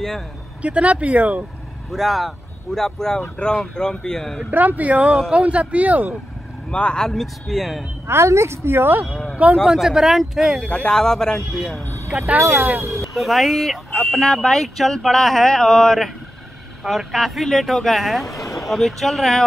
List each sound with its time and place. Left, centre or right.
0.6 s speech: right
1.9 s speech: centre
4.5 s speech: right
6.7 s speech: centre
8.1 s speech: right
9.7 s speech: centre
10.7 s speech: centre
12.3 s speech: right
12.9 s speech: centre